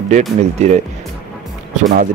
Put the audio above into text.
Update मिलती रहे। सो नाज़रीन।